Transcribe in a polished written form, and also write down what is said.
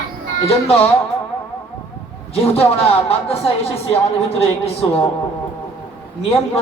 এজন্য যেহেতু আমরা মাদ্রাসায় এসেছি, আমাদের ভিতরে কিছু নিয়ম।